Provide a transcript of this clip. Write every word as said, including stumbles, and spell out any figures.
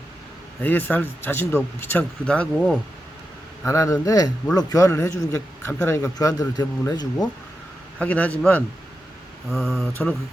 에이에스 할 자신도 없고 귀찮기도 하고 안 하는데, 물론 교환을 해주는 게 간편하니까 교환들을 대부분 해주고 하긴 하지만, 어, 저는 그